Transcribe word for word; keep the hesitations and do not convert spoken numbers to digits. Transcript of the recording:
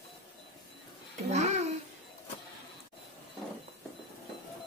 Dua.